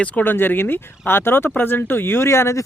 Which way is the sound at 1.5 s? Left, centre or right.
Left.